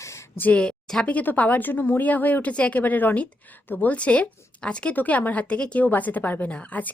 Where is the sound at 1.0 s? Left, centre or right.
Left.